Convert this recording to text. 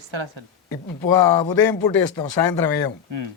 ఇస్తారా అసలు? ఉదయం పూట వేస్తాం, సాయంత్రం వేయం.